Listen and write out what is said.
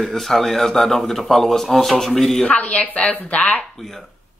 It's Holly and S. Dot. Don't forget to follow us on social media. Holly XS Dot. We out.